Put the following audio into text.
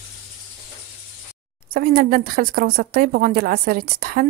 صافي هنا البنات دخلت كروسه طيب وغندير العصير يتطحن.